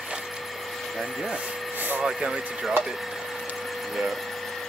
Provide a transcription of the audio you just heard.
And yeah. Oh, I can't wait to drop it. Yeah.